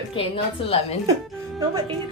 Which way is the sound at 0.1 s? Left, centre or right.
Centre.